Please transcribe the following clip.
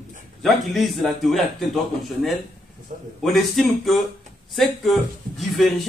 Les gens qui lisent la théorie actuelle du droit constitutionnel, on estime que c'est que diverger.